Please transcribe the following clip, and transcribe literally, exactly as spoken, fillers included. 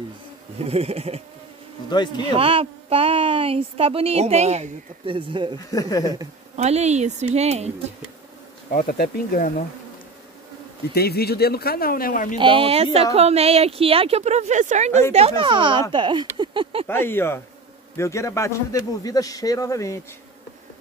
Uns dois quilos? Rapaz, tá bonito, hein? Mais, tá pesando. Olha isso, gente. Ó, tá até pingando, ó. E tem vídeo dele no canal, né? O Armindão aqui, Essa colmeia aqui é a que o professor nos aí, deu professor, nota. Tá aí, ó. Melgueira batida, devolvida, cheia novamente.